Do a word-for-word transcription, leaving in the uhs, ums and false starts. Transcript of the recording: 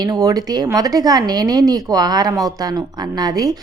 నేను ఓడితే మొదటగా నేనే నీకు ఆహారం అవుతాను అన్నది.